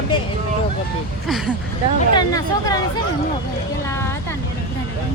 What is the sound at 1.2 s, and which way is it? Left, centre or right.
Speech, centre.